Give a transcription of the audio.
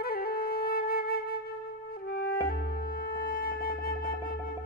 (no speech)